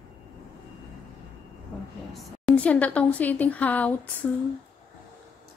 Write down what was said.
Luar biasa. 新鲜的东西一定好吃。